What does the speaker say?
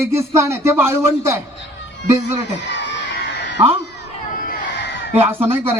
रेगिस्तान आहे, ते वाळवंट आहे, डेझर्ट आहे. हा, हे असं नाही करायचं.